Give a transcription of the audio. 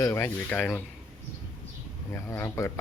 อร์ไหมอยู่ไกลๆนู่น เนี่ยกำลังเปิด